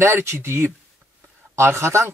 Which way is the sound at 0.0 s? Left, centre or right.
Right.